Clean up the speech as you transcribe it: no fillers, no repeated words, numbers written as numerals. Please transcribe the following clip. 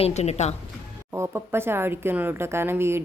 കഴിഞ്ഞിട്ടുണ്ട് കേട്ടോ. ഓപ്പപ്പ ചായ കുടിക്കുന്നുള്ളൂ കേട്ടോ, കാരണം വീഡിയോ.